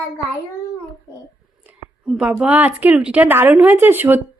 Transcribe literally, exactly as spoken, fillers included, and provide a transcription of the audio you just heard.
বাবা, আজকে রুটিটা দারুণ হয়েছে সত্যি।